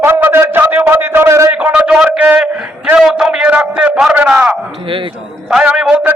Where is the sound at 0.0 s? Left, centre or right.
Right; by 4.5 s centre.